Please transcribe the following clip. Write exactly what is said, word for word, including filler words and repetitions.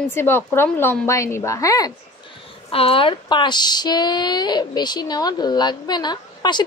ইঞ্চি বক্রম লম্বায় নিবা, হ্যাঁ। আর পাশে বেশি নেওয়া লাগবে না, পাশে।